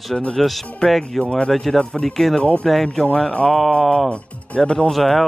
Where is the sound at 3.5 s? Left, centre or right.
Centre.